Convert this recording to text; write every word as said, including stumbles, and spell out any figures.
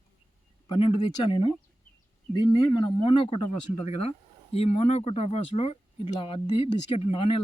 పన్నెండు తెచ్చా నేను. దీన్ని మన మోనోక్రోటోఫాస్ ఉంటుంది కదా, ఈ మోనోక్రోటోఫాస్లో ఇట్లా అద్ది బిస్కెట్ నానే.